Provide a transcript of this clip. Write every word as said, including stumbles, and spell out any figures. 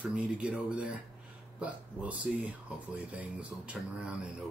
For me to get over there, but we'll see. Hopefully things will turn around and